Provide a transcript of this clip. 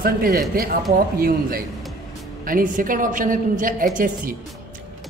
Percentage आहे ते आपोआप येऊन जाईल. आणि सेकंड ऑप्शन आहे तुमच्या HSC.